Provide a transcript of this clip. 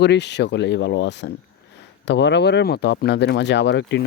করি সকলেই ভালো আছেন। তো বরাবরের মতো আপনাদের মাঝে আবার একটি।